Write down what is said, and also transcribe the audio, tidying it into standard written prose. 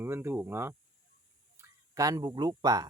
มันถูกเนาะ การบุกรุกป่า